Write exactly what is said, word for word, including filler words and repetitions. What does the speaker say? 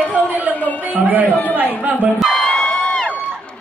Thương nên lần đầu tiên mới như vậy. Vâng. Mình.